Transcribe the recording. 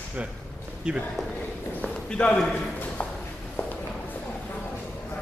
Ve gibi. Bir daha deneyelim.